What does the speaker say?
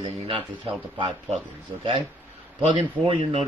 Than your Not Just Helpify plugins, okay? Plugin 4, you know